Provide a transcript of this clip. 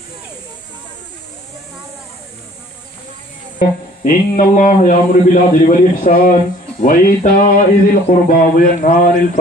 إن الله يأمر بالعدل والإحسان وإيتاء ذي القربى وينهى عن.